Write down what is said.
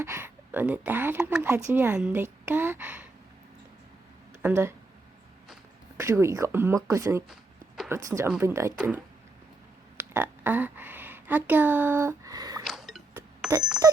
오늘 나 하루만 봐주면 안 될까? 안 돼. 그리고 이거 엄마 거잖아. 진짜 안 보인다 했더니. 학교.